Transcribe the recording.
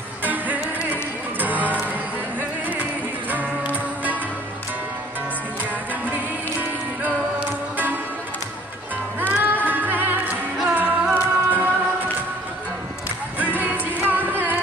생각은 뒤로 마음의 뒤로 울리지 않는.